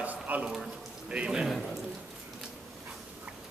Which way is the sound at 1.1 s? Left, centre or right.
Centre.